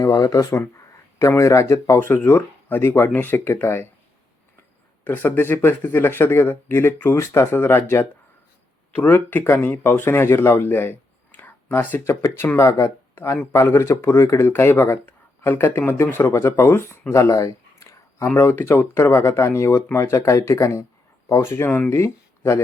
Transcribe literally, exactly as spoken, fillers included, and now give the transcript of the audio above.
वाहत असून त्यामुळे राज्यात पावसाचा जोर अधिक वाढण्याची शक्यता आहे. तर सध्याची परिस्थिती लक्षात घेता गेल्या चोवीस तासात राज्यात तुरळक ठिकाणी पावसाने हजेरी लावलेली आहे. नाशिकच्या पश्चिम भागात आणि पालघरच्या पूर्वेकडील काही भागात हलक्या ते मध्यम स्वरूपाचा पाऊस झाला आहे. अमरावतीच्या उत्तर भागात आणि यवतमाळच्या काही ठिकाणी पावसाची नोंदी झाली.